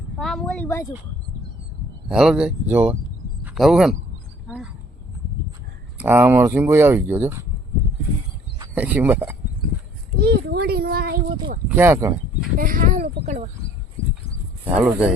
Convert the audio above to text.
આમ ઓલી બાજુ. હાલો જાય જોવા જવું છે ને? હા. આ અમારો સિમ્બો આવી ગયો જો, સિમ્બા. ઈ દોડીને આવ્યો તો. ક્યાં કણે? હાલો પકડવા. હાલો જાય.